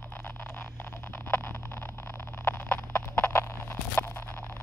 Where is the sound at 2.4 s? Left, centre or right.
Left.